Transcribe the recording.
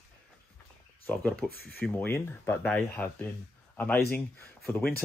So I've got to put a few more in, but they have been amazing for the winter.